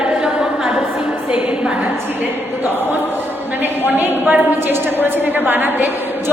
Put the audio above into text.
যখন মাধব সিং সেকেন্ড বানাচ্ছিলেন, তো তখন মানে অনেকবার উনি চেষ্টা করেছেন এটা বানাতে।